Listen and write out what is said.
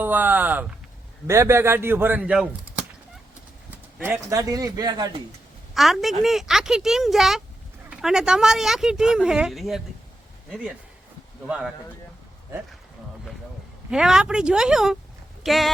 બે બે ગાડીઓ ભરીને જાવું, એક ગાડી નહીં, બે ગાડી. હાર્દિકની આખી ટીમ જાય અને તમારી આખી ટીમ હે. રિયાદ, રિયાદ તો વાં રાખે હે. હે, આપણી જોયું કે.